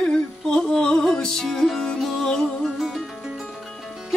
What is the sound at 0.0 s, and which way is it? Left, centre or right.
Music, centre.